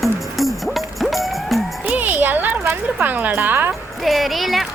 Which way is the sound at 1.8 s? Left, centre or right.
Right.